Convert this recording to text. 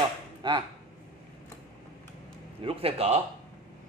À, rút theo cỡ.